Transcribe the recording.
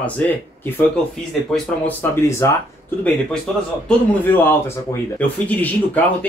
Fazer, que foi o que eu fiz depois pra moto estabilizar. Tudo bem, depois todo mundo virou alto essa corrida. Eu fui dirigindo o carro.